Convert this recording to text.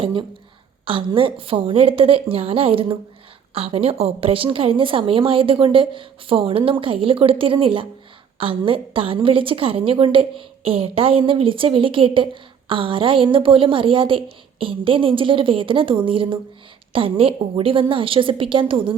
പറഞ്ഞു. അന്ന് ഫോണെടുത്തത് ഞാനായിരുന്നു. അവന് ഓപ്പറേഷൻ കഴിഞ്ഞ സമയമായതുകൊണ്ട് ഫോണൊന്നും കയ്യിൽ കൊടുത്തിരുന്നില്ല. അന്ന് താൻ വിളിച്ച് കരഞ്ഞുകൊണ്ട് ഏട്ടാ എന്ന് വിളിച്ച വിളി കേട്ട് ആരാ എന്ന് പോലും അറിയാതെ എൻ്റെ നെഞ്ചിലൊരു വേദന തോന്നിയിരുന്നു. തന്നെ ഓടി വന്ന് ആശ്വസിപ്പിക്കാൻ തോന്നുന്നു.